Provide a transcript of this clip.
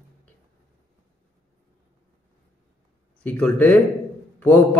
Equal to 4.